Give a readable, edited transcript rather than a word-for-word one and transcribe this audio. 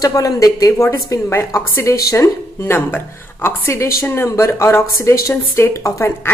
First of all हम देखते हैं what is mean by oxidation number. Oxidation number और oxidation state of an